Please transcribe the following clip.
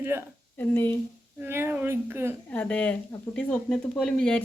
എന്നീ ഇങ്ങനെ വിളിക്കും. അതെ, അപ്പുട്ടി സ്വപ്നത്തിൽ പോലും വിചാരിച്ചു.